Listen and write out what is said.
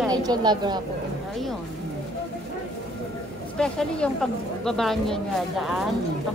Medyo lager ako. Ayun. Especially yung pagbaba niya daan.